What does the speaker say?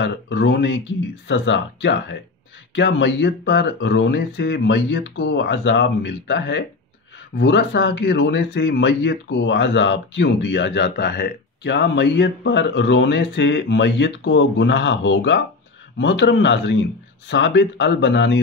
रोने की सज़ा क्या है? क्या मैयत पर रोने से मैयत को अज़ाब मिलता है? वुरसा के रोने से मैयत को अज़ाब क्यों दिया जाता है? क्या मैयत पर रोने से मैयत को गुनाह होगा? मोहतरम नाज़रीन, साबित अल बनानी।